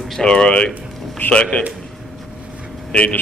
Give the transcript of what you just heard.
All right, second. Any